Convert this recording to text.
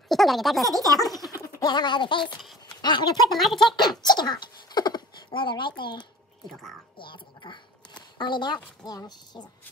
You don't gotta get that close. Detailed. Yeah, not my ugly face. All right, we're gonna put the Microtech Chicken Hawk logo right there. Eagle Claw. Yeah, it's an Eagle Claw. All I need now, yeah, shizzle.